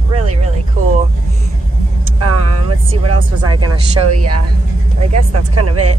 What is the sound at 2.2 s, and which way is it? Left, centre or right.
Vehicle, right.